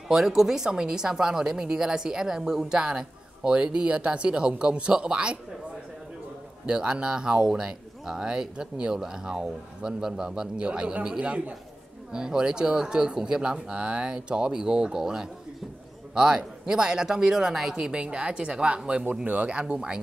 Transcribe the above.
Hồi đấy Covid xong mình đi San Fran, hồi đấy mình đi Galaxy S20 Ultra này. Hồi đấy đi transit ở Hồng Kông sợ vãi. Được ăn hàu này. Đấy, rất nhiều loại hàu, vân vân và vân, nhiều ảnh ở Mỹ lắm. Ừ, hồi đấy chưa khủng khiếp lắm. Đấy, chó bị gô cổ này. Rồi, như vậy là trong video lần này thì mình đã chia sẻ các bạn về một nửa cái album ảnh.